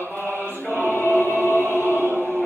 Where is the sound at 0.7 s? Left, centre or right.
Left.